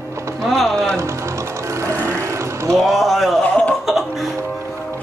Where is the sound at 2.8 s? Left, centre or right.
Centre.